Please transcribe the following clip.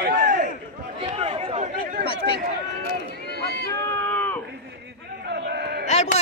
Come on, it's pink. Attaboy.